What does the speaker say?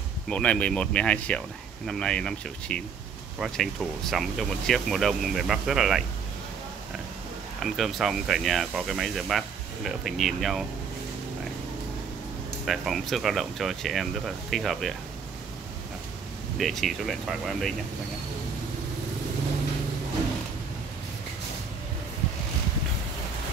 Mẫu này 11, 12 triệu này, năm nay 5,9 triệu. Các bác tranh thủ sắm cho một chiếc mùa đông miền Bắc rất là lạnh. Đấy. Ăn cơm xong cả nhà có cái máy rửa bát, đỡ phải nhìn nhau. Đấy. Giải phóng sức lao động cho chị em rất là thích hợp đấy ạ. Địa chỉ số điện thoại của em đây nhé.